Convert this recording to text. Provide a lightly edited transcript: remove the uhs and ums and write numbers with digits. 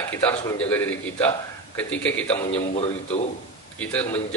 Kita harus menjaga diri kita ketika kita menyembur itu, kita menjaga.